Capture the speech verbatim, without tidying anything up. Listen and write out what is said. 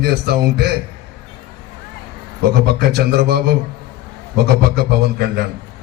చేస్తా ఉంటే ఒక పక్క చంద్రబాబు, ఒక పక్క పవన్ కళ్యాణ్.